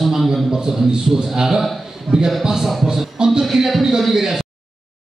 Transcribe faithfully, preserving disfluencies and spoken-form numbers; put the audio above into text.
सम्मान गर्नुपर्छ भन्ने सोच आएर विगत पाँच सात वर्ष अन्तर्क्रिया पनि गर्ने गरेका।